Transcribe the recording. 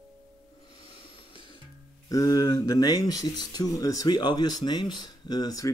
The names, it's three obvious names, three.